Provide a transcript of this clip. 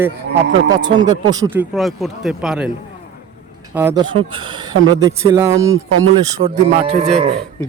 আপনার পছন্দের পশুটি ক্রয় করতে পারেন। দর্শক, আমরা দেখছিলাম কমলেশ্বরদী মাঠে যে।